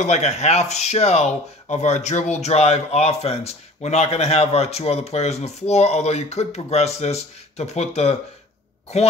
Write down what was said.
Like a half shell of our dribble drive offense. We're not going to have our two other players on the floor, although you could progress this to put the corner.